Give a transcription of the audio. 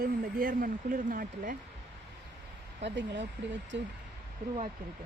இந்த ஜேர்மன் குளிர் நாட்டில் பார்த்தீங்களா இப்படி வச்சு உருவாக்கியிருக்கு.